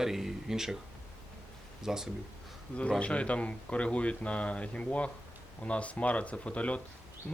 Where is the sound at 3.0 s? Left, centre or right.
Left.